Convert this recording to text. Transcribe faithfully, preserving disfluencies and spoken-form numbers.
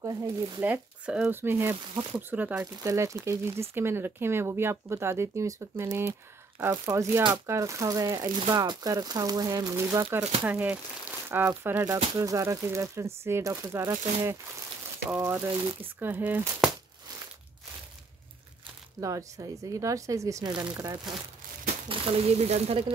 का है, ये ब्लैक उसमें है, बहुत खूबसूरत आर्टिकल है, ठीक है जी। जिसके मैंने रखे हुए हैं वो भी आपको बता देती हूँ। इस वक्त मैंने फौजिया आपका रखा हुआ है, अरीबा आपका रखा हुआ है, मुनीबा का रखा है, फ़राह डॉक्टर ज़ारा के रेफरेंस से डॉक्टर ज़ारा का है। और ये किसका है, लार्ज साइज़ है, ये लार्ज साइज़ किसने डन कराया था, चलो ये भी डन था लेकिन।